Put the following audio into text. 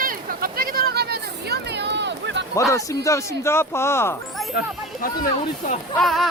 갑자기 들어가면 위험해요. 물 맞고. 맞아, 심장 아파. 빨리 쏴, 빨리 쏴. 가슴에 오리 쏴.